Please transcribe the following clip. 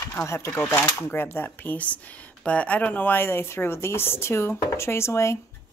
I'll have to go back and grab that piece. But I don't know why they threw these two trays away.